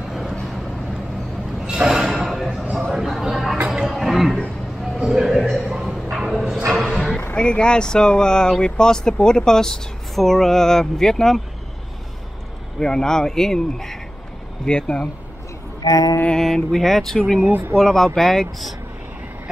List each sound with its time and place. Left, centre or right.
0.1 s vehicle: centre
1.7 s a sound: centre
7.3 s speech: centre
12.7 s speech: centre
15.8 s music: left
16.3 s speech: centre
17.5 s speech: right
17.7 s speech: centre